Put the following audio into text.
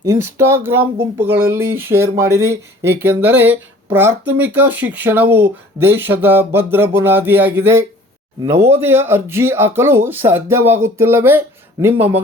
Instagram ಗುಂಪುಗಳಲ್ಲಿ share ಮಾಡಿರಿ. ಏಕೆಂದರೆ ಪ್ರಾಥಮಿಕ ಶಿಕ್ಷಣವು ದೇಶದ ಭದ್ರ ಬುನಾದಿಯಾಗಿದೆ. ನವೋದಯ ಅರ್ಜಿ ಹಾಕಲು ಸಾಧ್ಯವಾಗುತ್ತಿಲ್ಲವೇ? ನಿಮ್ಮ.